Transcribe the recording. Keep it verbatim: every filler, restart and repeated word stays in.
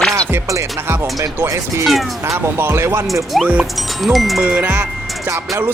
หน้า Tapered นะครับผมเป็นตัว SP นะครับผมบอกเลยว่าหนึบมือนุ่มมือนะฮะจับแล้วรู้